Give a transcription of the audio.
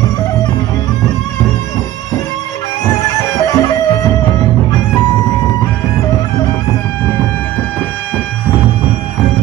(no speech)